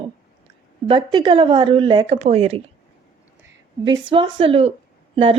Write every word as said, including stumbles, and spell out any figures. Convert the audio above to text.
భక్తి గలవారు లేకపోయిరి. విశ్వాసులు.